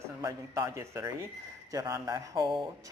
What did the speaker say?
សិនបើយើងតជាសេរីចរន្តដែលហូរ។